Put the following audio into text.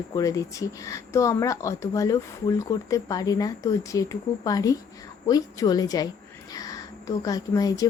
করে দিচ্ছি। তো আমরা অত ভালো ফুল করতে পারি না, তো যেটুকু পারি ওই চলে যায়। তো কাকিমা এই যে।